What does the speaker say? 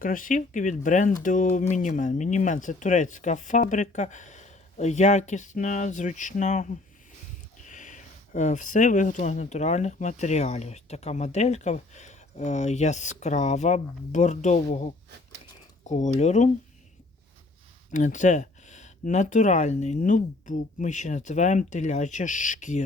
Кросівки від бренду Miniman. Miniman – це турецька фабрика, якісна, зручна. Все виготовлено з натуральних матеріалів. Ось така моделька яскрава, бордового кольору. Це натуральний нубук, ми ще називаємо теляча шкіра.